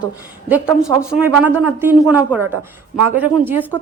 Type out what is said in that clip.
দেখতাম সবসময় বানাতো না তিন কোনা পরোটা। মাকে যখন জিজ্ঞেস।